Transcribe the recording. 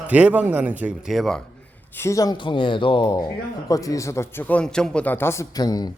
대박 나는 지역입니다. 대박. 시장통에도 국밥집이 있어도 조금 전부 다 5평.